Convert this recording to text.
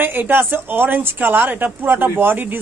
এটা আছে orange colour, এটা পুরাটা বডি।